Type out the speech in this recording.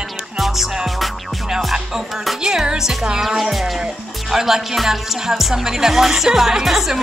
And you can also, you know, over the years, if you are lucky enough to have somebody that wants to buy you some